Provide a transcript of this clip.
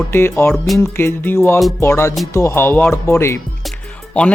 ভোটে অরবিন্দ কেজরিওয়াল পরাজিত হওয়ার পরে।